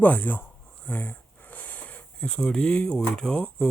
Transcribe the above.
풍부하죠. 예. 해설이 오히려.